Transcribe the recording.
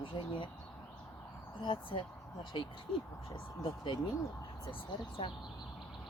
Pracę naszej krwi poprzez dotlenienie, pracę serca.